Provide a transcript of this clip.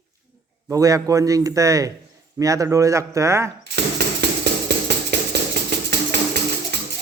बघूया कोण जिंकतंय. मी आता डोळे झाकतोय हा.